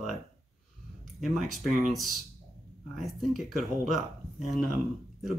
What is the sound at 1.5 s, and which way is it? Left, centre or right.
Speech, centre.